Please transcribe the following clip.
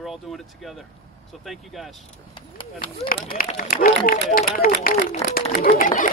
We're all doing it together. So thank you guys. And let me introduce Larry Moore.